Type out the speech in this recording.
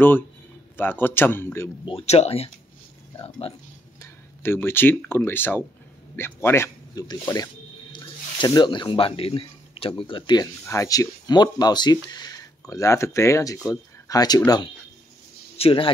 Đôi và có trầm để bổ trợ nhé. Đó, từ 19 con 76, đẹp quá đẹp, dùng từ quá đẹp. Chất lượng thì không bàn đến này. Trong cái cửa tiền 2 triệu mốt bao ship, có giá thực tế nó chỉ có 2 triệu đồng, chưa đến 2.